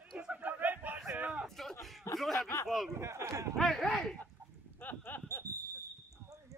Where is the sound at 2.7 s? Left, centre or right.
Centre.